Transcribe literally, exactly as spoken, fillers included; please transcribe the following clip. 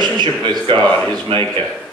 Relationship with God, his Maker.